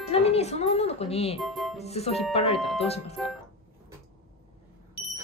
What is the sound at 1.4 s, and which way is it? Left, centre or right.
Speech, centre.